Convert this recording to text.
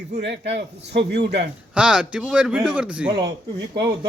একটা ছবি উঠান। হ্যাঁ, টিপু ভাইয়ের ভিডিও করতেছি। বলো, তুমি কও।